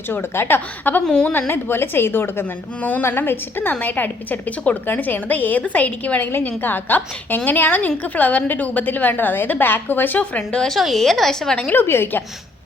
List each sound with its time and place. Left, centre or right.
0.1 s a woman's voice: left
10.7 s a woman's voice: centre
11.7 s a woman's voice: left